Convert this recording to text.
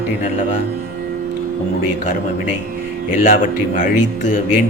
அல்லவா? உன்னுடைய கர்ம வினை எல்லாவற்றையும் அழித்து.